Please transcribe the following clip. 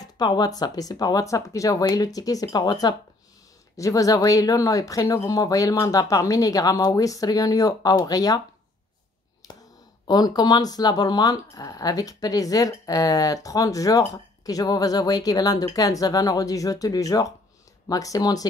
Par WhatsApp. Et c'est par WhatsApp que j'ai envoyé le ticket, c'est par WhatsApp. Je vous envoyer le nom et prénom, vous m'envoyez le mandat par MoneyGram, Western Union ou Ria. On commence l'abonnement avec plaisir, 30 jours, que je vais vous envoyer équivalent de 15 à 20 euros du jour tous les jours. Maximum.